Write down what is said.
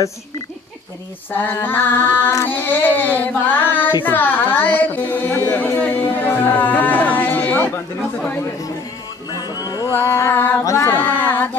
कृष्णा ने। ठीक है।